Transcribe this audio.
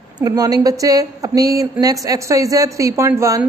Good morning बच्चे, अपनी next exercise है 3.1।